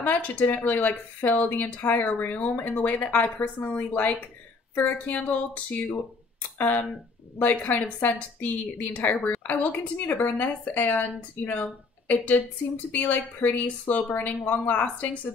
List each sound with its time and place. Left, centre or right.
0.0 s speech: left
12.9 s speech: left